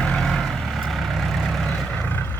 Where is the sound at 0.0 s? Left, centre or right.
Centre.